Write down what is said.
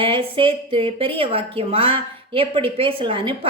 சேர்த்து பெரிய வாக்கியமாக எப்படி பேசலான்னு.